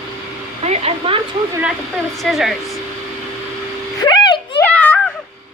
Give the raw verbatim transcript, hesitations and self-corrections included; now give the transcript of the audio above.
I, I, Mom told you not to play with scissors.